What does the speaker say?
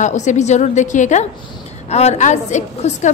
उसे भी ज़रूर देखिएगा। और आज एक खुशखबरी।